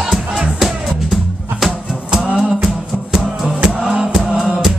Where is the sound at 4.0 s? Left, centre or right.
Centre.